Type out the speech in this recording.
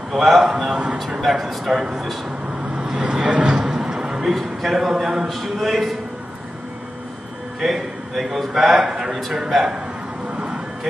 Go out, and now I'm going to return back to the starting position. Okay, again, I'm going to reach the kettlebell down on the shoelace. Okay, leg goes back, and I return back. Okay.